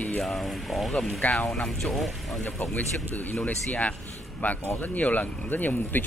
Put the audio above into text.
Thì có gầm cao 5 chỗ, nhập khẩu nguyên chiếc từ Indonesia và có rất nhiều tùy.